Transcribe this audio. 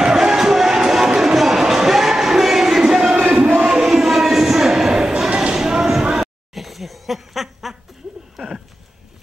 That's what I'm talking about. That, ladies and gentlemen, is why he's on this trip.